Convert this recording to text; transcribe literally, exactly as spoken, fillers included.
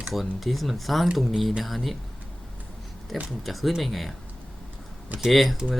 คนที่มันสร้างตรงนี้นะฮะนี่ แต่ผมจะขึ้นไปไงอะ โอเคขึ้นมา